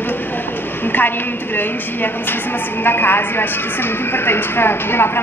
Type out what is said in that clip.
Um carinho muito grande, é como se fosse uma segunda casa e eu acho que isso é muito importante para levar para